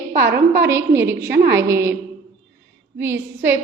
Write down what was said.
पारंपरिक निरीक्षण आहे. 20.